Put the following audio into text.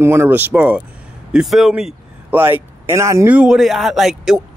Want to respond. You feel me? Like, and I knew what it, I like.